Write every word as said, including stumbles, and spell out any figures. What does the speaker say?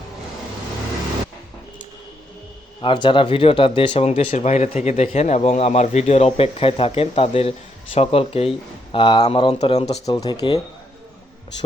আর যারা ভিডিওটা দেশ এবং দেশের বাইরে থেকে দেখেন এবং আমার ভিডিওর অপেক্ষায় থাকেন, তাদের সকলকেই আমার অন্তরের অন্তঃস্থল থেকে।